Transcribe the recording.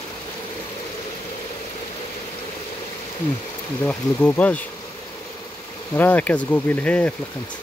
هذا واحد الكوباج راه كتقوبي لهيه في القنت.